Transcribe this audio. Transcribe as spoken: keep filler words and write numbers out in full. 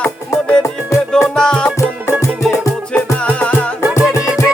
মনেরই বেদনা বন্ধু বিনে বোঝে না। মনেরই।